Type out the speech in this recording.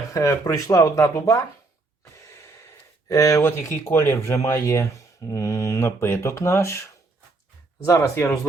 Пройшла одна доба. От який колір вже має напиток наш. Зараз я розливаю.